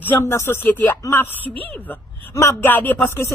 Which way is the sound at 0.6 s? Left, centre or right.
Left.